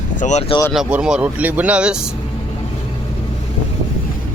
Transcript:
સવાર સવારના પોરમાં રોટલી બનાવેશ.